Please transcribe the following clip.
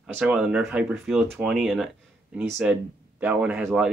I was talking about the Nerf Hyperfuel 20, and he said that one has a lot